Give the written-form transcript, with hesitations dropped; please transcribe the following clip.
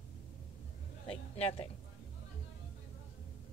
Like, nothing.